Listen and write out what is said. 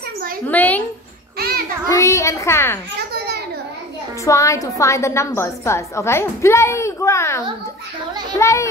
Minh, Huy and Khang. Try to find the numbers first, okay? Playground. Play.